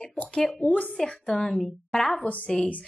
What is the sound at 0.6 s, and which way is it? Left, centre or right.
Speech, left.